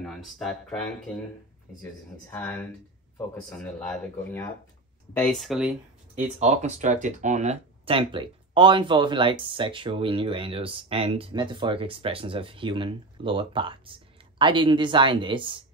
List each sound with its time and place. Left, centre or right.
0.0 s speech: centre
6.1 s speech: right